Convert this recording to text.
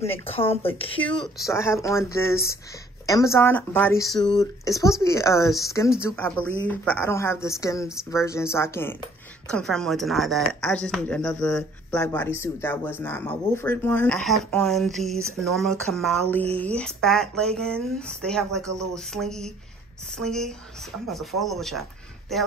It calm but cute. So I have on this Amazon bodysuit. It's supposed to be a Skims dupe, I believe, but I don't have the Skims version, so I can't confirm or deny that. I just need another black bodysuit that was not my Wolford one. I have on these Norma Kamali spat leggings. They have like a little slingy. I'm about to fall over y'all. They have